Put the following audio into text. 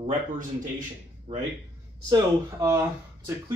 Representation, right? So to